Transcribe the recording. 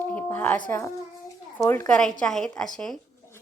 हे पहा, असं फोल्ड करायचे आहेत असे.